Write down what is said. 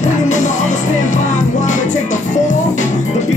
When the others stand by and while they take the fall, the